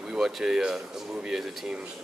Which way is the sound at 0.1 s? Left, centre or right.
Centre.